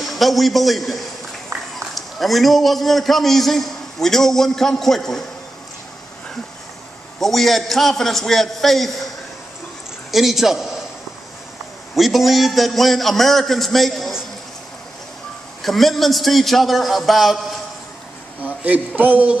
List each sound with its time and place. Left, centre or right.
0.0 s a man's voice: centre
1.5 s run: right
2.0 s a man's voice: centre
7.2 s a man's voice: centre
10.1 s a man's voice: centre
11.9 s a man's voice: centre
15.6 s a man's voice: centre
18.4 s a man's voice: right